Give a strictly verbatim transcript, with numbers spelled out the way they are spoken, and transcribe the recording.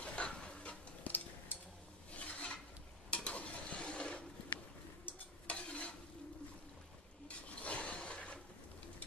(no speech)